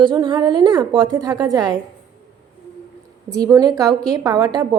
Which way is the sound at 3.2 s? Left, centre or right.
Centre.